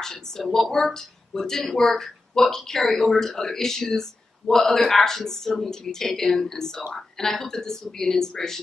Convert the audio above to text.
So what worked, what didn't work, what could carry over to other issues, what other actions still need to be taken, and so on. And I hope that this will be an inspiration.